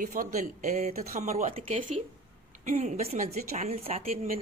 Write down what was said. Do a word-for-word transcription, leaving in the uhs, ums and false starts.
يفضل تتخمر وقت كافي بس ما تزيدش عن الساعتين من.